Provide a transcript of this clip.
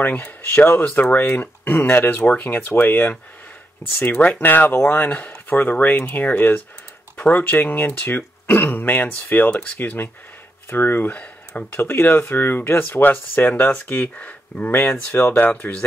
Morning shows the rain that is working its way in. You can see right now the line for the rain here is approaching into Mansfield, excuse me, through from Toledo through just west of Sandusky, Mansfield down through.